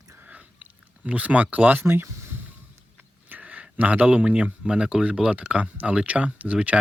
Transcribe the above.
Ну, смак класний. Нагадало мені, в мене колись була така алича, звичайна.